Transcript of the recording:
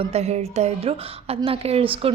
ಅಂತ ಹೇಳ್ತಾಯಿದ್ರು. ಅದನ್ನ ಕೇಳಿಸ್ಕೊಂಡು.